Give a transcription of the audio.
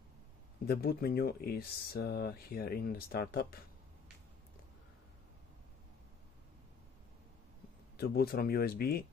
The boot menu is here in the startup. To boot from USB,